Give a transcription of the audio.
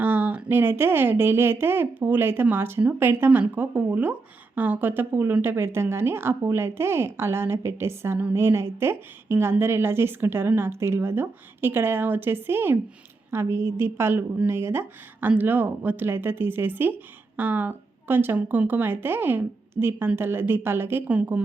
నేనైతే డైలీ అయితే పువ్వులు అయితే మార్చను. పెడతామనుకో పువ్వులు, కొత్త పువ్వులు ఉంటే పెడతాం, కానీ ఆ పువ్వులు అయితే అలానే పెట్టేస్తాను నేనైతే. ఇంక అందరు ఎలా చేసుకుంటారో నాకు తెలియదు. ఇక్కడ వచ్చేసి అవి దీపాలు ఉన్నాయి కదా, అందులో ఒత్తులు అయితే తీసేసి కొంచెం కుంకుమ అయితే దీపాలకి కుంకుమ.